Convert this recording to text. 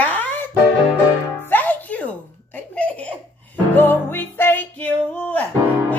God, thank you. Amen. Lord, we thank you.